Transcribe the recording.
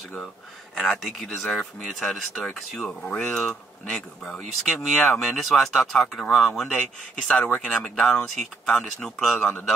Ago. And I think you deserve for me to tell this story because you a real nigga, bro. You skipped me out, man. This is why I stopped talking to Ron. One day, he started working at McDonald's. He found this new plug on the